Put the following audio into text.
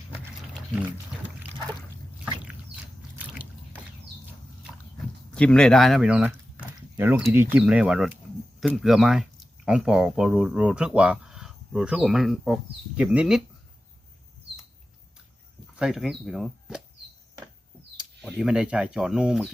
จิ้มเลยได้นะพี่น้องนะ เดี๋ยวลงที่ดีจิ้มเลยว่ารสถึงเกลือไหมของพอรู้สึกว่ามันออกเจ็บนิดๆ ใส่ตรงนี้พี่น้อง พอดีไม่ได้ใช้จอนูเมื่อ